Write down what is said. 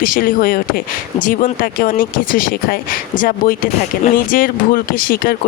শক্তিশালী হয়ে ওঠে। জীবন তাকে অনেক কিছু শেখায় যা বইতে থাকে না। নিজের ভুলকে স্বীকার।